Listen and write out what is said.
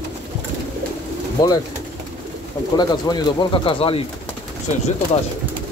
Bolek, tam kolega dzwonił do Bolka, kazali żyto dać.